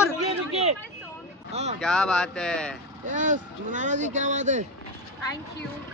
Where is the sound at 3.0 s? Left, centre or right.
Right.